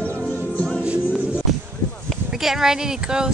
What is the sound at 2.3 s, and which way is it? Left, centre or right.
Speech, centre.